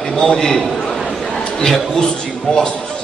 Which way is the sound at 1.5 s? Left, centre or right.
Centre.